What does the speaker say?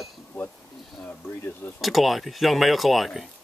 What breed is this one? It's a Calliope, young male Calliope.